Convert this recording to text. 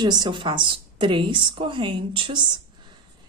Disso, eu faço 3 correntes.